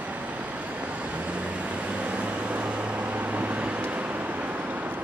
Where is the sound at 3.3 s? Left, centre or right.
Right.